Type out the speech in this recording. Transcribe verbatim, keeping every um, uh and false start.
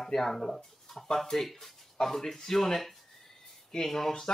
Triangle, a parte la protezione che nonostante